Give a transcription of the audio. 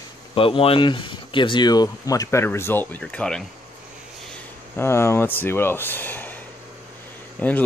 But one gives you a much better result with your cutting. Let's see, what else? Angelo.